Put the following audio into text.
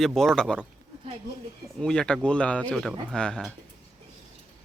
যে বড়টা পারো, ওই একটা গোল দেখা যাচ্ছে, ওটা পারো। হ্যাঁ হ্যাঁ।